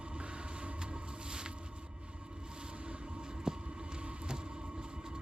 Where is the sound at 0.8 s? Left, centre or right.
Right.